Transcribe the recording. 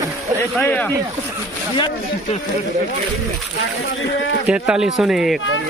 4301.